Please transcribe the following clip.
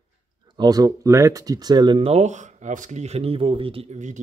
Also lädt die Zellen nach, aufs gleiche Niveau wie die.